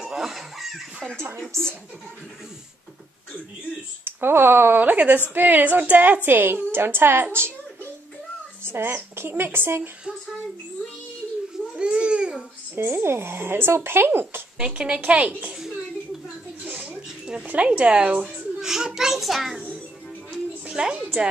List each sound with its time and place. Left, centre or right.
0.0 s speech: centre
1.5 s speech: right
4.0 s a woman's voice: right
8.6 s a woman's voice: right
11.7 s babbling: right
12.7 s a woman's voice: right
14.6 s speech: centre
16.6 s a sound: right
17.4 s speech: right
18.6 s a child's voice: centre
20.2 s music: centre